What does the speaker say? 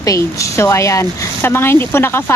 Page. So ayan, sa mga hindi po naka